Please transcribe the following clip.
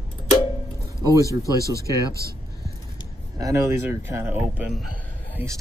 Always replace those caps. I know these are kind of open. You